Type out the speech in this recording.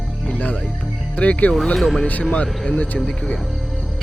ഇല്ലാതായി. ഇത്രയൊക്കെ ഉള്ളല്ലോ മനുഷ്യന്മാർ എന്ന് ചിന്തിക്കുകയാണ്.